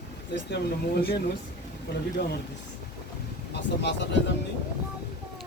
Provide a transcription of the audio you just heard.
Mobile নিয়ে নোস, পরে video আমার দিস. মাছা মাছাটা যামনি।